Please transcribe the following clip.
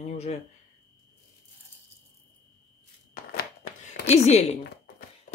Они уже... И зелень.